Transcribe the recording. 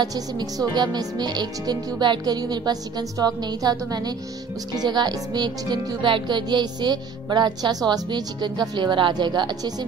अच्छे से मिक्स हो गया। मैं इसमें एक chicken cube add कर रही हूँ। मेरे पास चिकन स्टॉक नहीं था तो मैंने उसकी जगह इसमें एक chicken cube add कर दिया। इससे बड़ा अच्छा सॉस में चिकन का फ्लेवर आ जाएगा। अच्छे से।